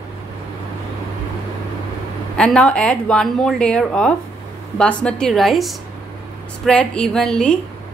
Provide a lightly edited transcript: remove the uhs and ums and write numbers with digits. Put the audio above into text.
And now add one more layer of basmati rice. Spread evenly.